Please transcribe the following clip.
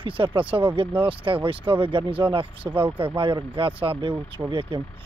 Oficer pracował w jednostkach wojskowych, garnizonach w Suwałkach. Major Gaca był człowiekiem